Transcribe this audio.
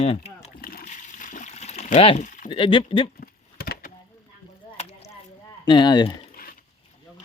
เฮ้ย ดิบ ดิบ นี่